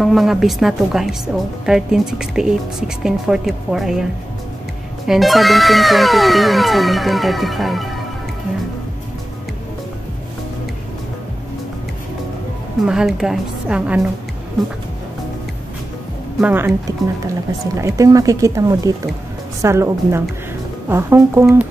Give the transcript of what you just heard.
Mga bis na to guys. Oh, 1368, 1644, ayan. And 1723 and 1735. Ayan. Mahal guys ang ano, mga antik na talaga sila. Ito yung makikita mo dito sa loob ng Hong Kong.